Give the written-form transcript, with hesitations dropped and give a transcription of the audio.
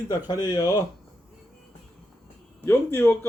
다 카네요. 용띠.